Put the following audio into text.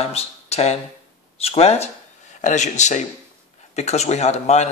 Times 10 squared. And as you can see, because we had a minus